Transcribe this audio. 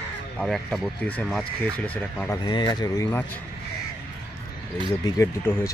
আর একটা 32-এ মাছ খেয়েছিল, সেটা কাঁটা ভেঙে গেছে, রুই মাছ। এই যে বিগেট দুটো হয়েছে।